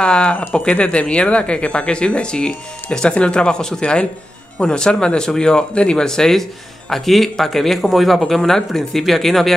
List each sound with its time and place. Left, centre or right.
0.0 s speech: left
3.8 s speech: left
6.0 s speech: centre